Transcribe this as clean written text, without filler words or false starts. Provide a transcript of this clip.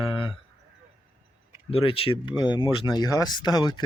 До речі, можна і газ ставити.